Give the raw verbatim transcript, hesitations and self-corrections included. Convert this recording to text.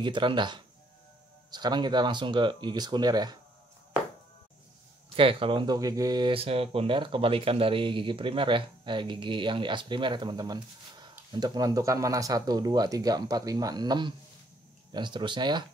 Gigi terendah. Sekarang kita langsung ke gigi sekunder ya. Oke, kalau untuk gigi sekunder kebalikan dari gigi primer ya, eh, gigi yang di as primer ya teman-teman. Untuk menentukan mana satu, dua, tiga, empat, lima, enam dan seterusnya ya.